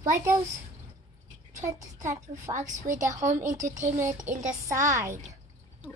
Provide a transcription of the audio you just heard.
Why those 20th Century Fox with the home entertainment in the side?